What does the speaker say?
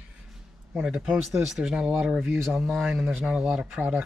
Wanted to post this. There's not a lot of reviews online and there's not a lot of product.